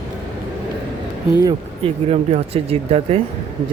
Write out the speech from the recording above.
এই অ্যাকুরিয়ামটি হচ্ছে জিদ্দাতে।